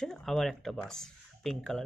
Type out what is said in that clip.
আবার একটা বাস pink colour.